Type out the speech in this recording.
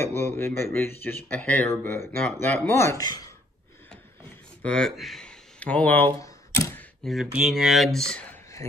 Well, it might raise just a hair, but not that much. But, oh well. These are beanheads.